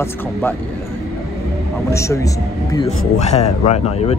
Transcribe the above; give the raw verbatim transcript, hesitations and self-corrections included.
To come back, yeah. I'm gonna show you some beautiful hair right now. You ready?